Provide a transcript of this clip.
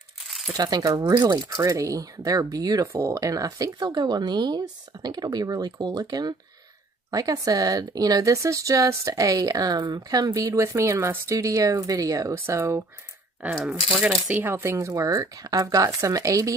which I think are really pretty. They're beautiful, and I think they'll go on these. I think it'll be really cool looking. Like I said, you know, this is just a come bead with me in my studio video, so we're going to see how things work. I've got some AB.